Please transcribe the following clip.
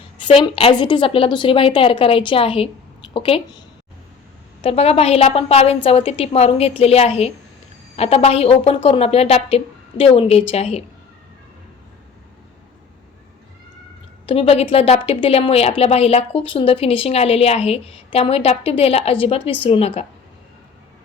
Same as it is आपल्याला दुसरी बाही तयार करायची आहे. ओके, तर बघा बाहीला आपण पाव इंचावरती टीप मारून घेतलेली आहे. आता बाही ओपन करून आपल्याला डापटीप देऊन घ्यायची आहे. तुम्ही बघितलं, डापटीप दिल्यामुळे आपल्या बाहीला खूप सुंदर फिनिशिंग आलेली आहे. त्यामुळे डापटीप द्यायला अजिबात विसरू नका.